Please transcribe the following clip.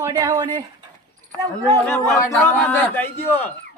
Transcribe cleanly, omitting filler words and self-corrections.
મોડ્યા હો ને. અલે, અલે, દઈ દ્યો.